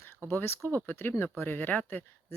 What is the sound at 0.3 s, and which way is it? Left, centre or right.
Speech, left.